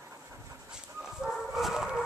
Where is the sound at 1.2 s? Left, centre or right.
Centre.